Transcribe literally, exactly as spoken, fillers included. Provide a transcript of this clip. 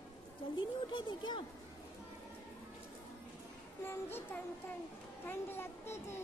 जल्दी नहीं उठे थे क्या? मैम जी ठंड ठंड ठंड लगती थी।